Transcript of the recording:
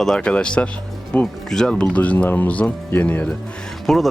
Arkadaşlar bu güzel bıldırcınlarımızın yeni yeri. Burada.